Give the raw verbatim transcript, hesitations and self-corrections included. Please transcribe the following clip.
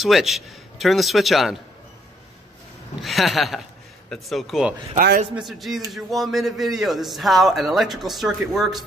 Switch. Turn the switch on. That's so cool. All right, this is Mister G. This is your one minute video. This is how an electrical circuit works.